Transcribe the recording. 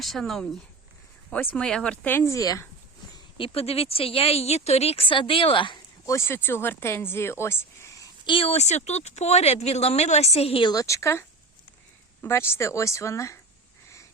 Шановні, ось моя гортензія. І подивіться, я її торік садила, ось оцю гортензію, ось. І ось отут поряд відломилася гілочка. Бачите, ось вона.